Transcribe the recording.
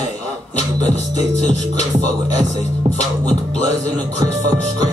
Nigga better stick to the script, fuck with essays. Fuck with the Bloods and the Crips, fuck with straight.